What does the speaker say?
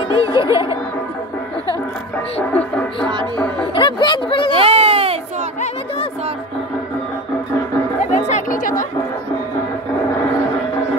এটা বেঞ্চ ফেলে। এই সর সর। এই বেঞ্চ নিচে তো।